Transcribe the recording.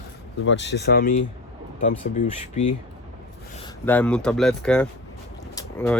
Zobaczcie sami, tam sobie już śpi. Dałem mu tabletkę. No.